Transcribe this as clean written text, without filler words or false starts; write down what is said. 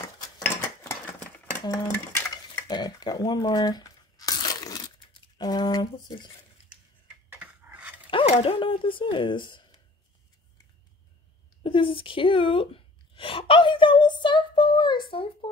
Okay, got one more. What's this? Oh, I don't know what this is. But this is cute. Oh, he's got a little surfboard. Surfboard.